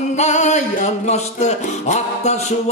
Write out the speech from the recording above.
Ай алмашты атташып.